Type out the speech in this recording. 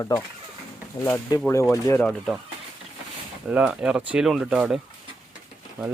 കേട്ടോ. നല്ല അടിപൊളി വലിയൊരാട് കേട്ടോ. നല്ല ഇറച്ചിയിലും ഉണ്ട് കേട്ടോ ആട്. നല്ല.